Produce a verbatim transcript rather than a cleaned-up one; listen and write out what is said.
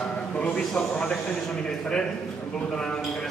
Com heu vist, el format aquest any és una mica diferent, hem volgut donar una mica més.